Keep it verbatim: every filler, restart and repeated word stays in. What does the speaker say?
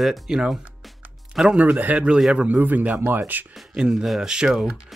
You know, I don't remember the head really ever moving that much in the show.